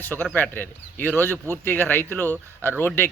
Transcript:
Sugar factory అది. ఈరోజు పూర్తిగా రైతులు రోడ్డు.